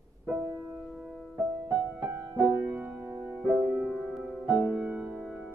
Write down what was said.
(no speech)